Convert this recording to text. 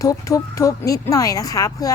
ทุบทุบทุบนิดหน่อยนะคะ เพื่อ